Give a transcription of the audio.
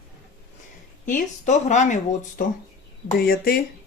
І 100 грамів оцту 9.